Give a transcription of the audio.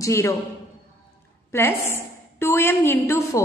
0 plus 2m into 4.